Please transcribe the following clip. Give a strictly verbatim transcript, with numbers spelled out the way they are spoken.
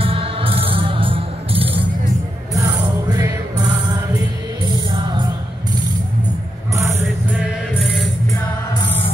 La joven María, Madre Celestial.